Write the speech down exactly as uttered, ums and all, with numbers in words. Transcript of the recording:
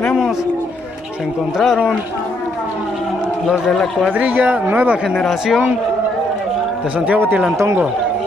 Tenemos, se encontraron los de la cuadrilla Nueva Generación de Santiago Tilantongo.